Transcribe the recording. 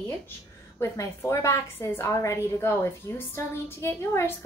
With my 4 boxes all ready to go. If you still need to get yours,